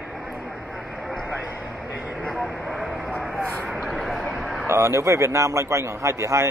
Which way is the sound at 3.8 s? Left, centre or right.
Centre.